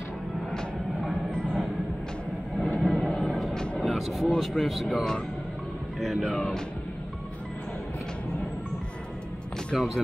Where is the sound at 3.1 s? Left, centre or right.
Centre.